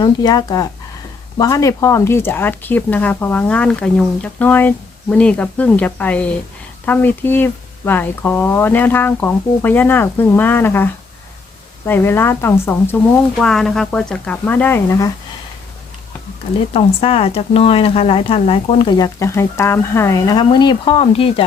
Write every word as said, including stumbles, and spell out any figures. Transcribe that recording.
นนทิยาก็ บ่ทันได้พร้อมที่จะอัดคลิปนะคะ เพราะว่างานก็ยุ่งจักหน้อยมื้อนี้ก็เพิ่งจะไปทำวิธีไหว้ขอแนวทางของปู่พญานาคเพิ่งมานะคะ ใช้เวลาตั้งสองชั่วโมงกว่านะคะกว่าจะกลับมาได้นะคะ ก็เลยต้องซ่าจักหน้อยนะคะ หลายท่านหลายคนก็อยากจะให้ตามให้นะคะมื้อนี้พร้อมที่จะ